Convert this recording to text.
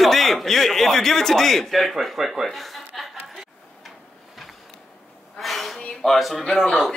To Deem. If you give it to Deem. Get it quick, quick, quick. All right, so we've been under.